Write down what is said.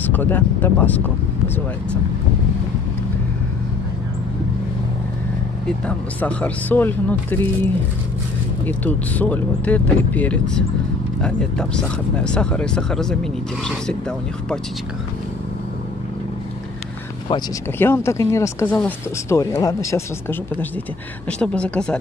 Да, табаско называется. И там сахар, соль внутри. И тут соль, вот это и перец. А нет, там сахарная, сахар и сахарозаменитель же всегда у них в пачечках. В пачечках. Я вам так и не рассказала story. Ладно, сейчас расскажу, подождите. Ну, что мы заказали?